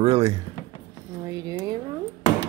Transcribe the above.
Really? Are you doing it wrong?